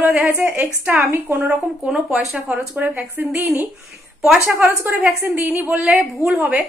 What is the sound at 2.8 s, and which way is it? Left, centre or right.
Speech, right.